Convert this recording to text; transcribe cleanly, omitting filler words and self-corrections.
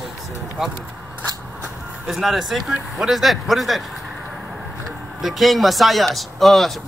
It's public. It's not a secret? What is that? What is that? The King Messiah.